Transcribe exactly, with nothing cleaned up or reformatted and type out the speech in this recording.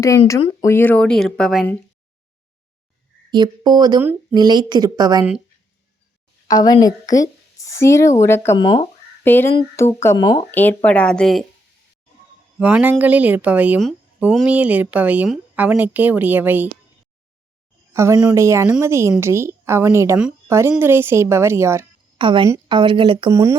என்றென்றும் உயிரோடு இருப்பவன். எப்போதும் நிலைத்திருப்பவன். அவனுக்குச் சிறு உறக்கமோ பெருந் தூக்கமோ ஏற்படாது. வானங்களில் இருப்பவையும் பூமியில் இருப்பவையும் அவனுக்கே உரியவை. அவனுடைய அனுமதியின்றி அவனிடம் பரிந்துரை செய்பவர் யார்? அவன் அவர்களுக்கு.